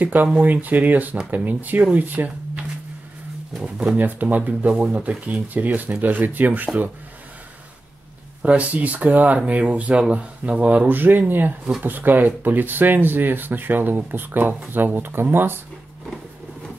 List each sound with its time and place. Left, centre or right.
0.0 s speech: right
3.9 s speech: right
8.4 s speech: right
10.9 s speech: right